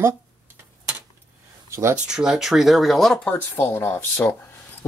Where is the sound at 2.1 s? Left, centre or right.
Centre.